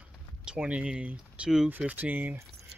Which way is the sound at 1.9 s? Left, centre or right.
Right.